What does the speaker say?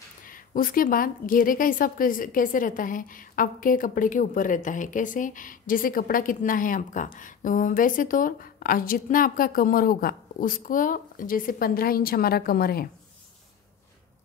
उसके बाद घेरे का हिसाब कैसे रहता है, आपके कपड़े के ऊपर रहता है। कैसे, जैसे कपड़ा कितना है आपका, वैसे तो जितना आपका कमर होगा उसको, जैसे 15 इंच हमारा कमर है।